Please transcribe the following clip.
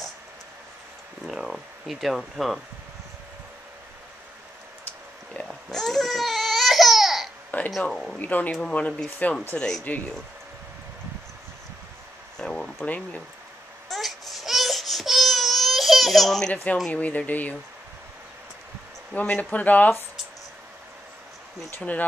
No, you don't, huh? Yeah, my baby does. I know. You don't even want to be filmed today, do you? I won't blame you. You don't want me to film you either, do you? You want me to put it off? Let me turn it off.